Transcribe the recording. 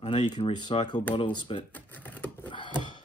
I know you can recycle bottles, but.